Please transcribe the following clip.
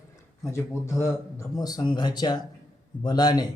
म्हणजे बुद्ध धम्मसंघाच्या बलाने.